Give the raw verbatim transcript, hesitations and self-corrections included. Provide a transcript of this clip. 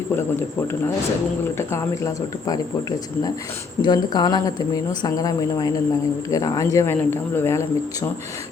கூட கொஞ்சம் போட்டனால சரி உங்கள்கிட்ட காமிக்கலாம் சொல்லிட்டு பாதி போட்டு வச்சுருந்தேன். இங்கே வந்து காணாங்கத்தை மீனும் சங்கரா மீனும் வாங்கிட்டு வந்தாங்க எங்கள் வீட்டுக்காரர். ஆஞ்சே வாங்கிட்டு வந்துட்டாங்க, நம்மளுக்கு வேலை மிச்சம்.